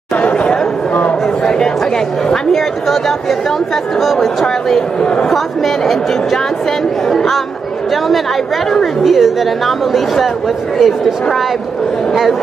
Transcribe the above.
Okay, I'm here at the Philadelphia Film Festival with Charlie Kaufman and Duke Johnson. Gentlemen, I read a review that Anomalisa is described as